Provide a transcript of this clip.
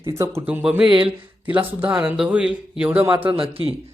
तिचं कुटुंब मिळेल, तिलासुद्धा आनंद होईल एवढं मात्र नक्की.